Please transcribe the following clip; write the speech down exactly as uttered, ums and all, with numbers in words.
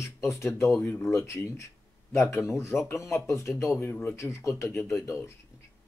Peste două virgulă cinci, dacă nu, joacă numai peste două virgulă cinci, cotă de doi virgulă douăzeci și cinci.